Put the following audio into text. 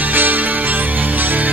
(no speech)